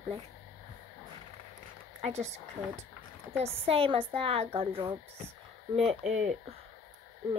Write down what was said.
I just could. The same as that gumdrops. No.